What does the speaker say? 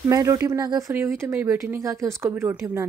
मैं रोटी बनाकर फ्री हुई तो मेरी बेटी ने कहा कि उसको भी रोटी बनानी।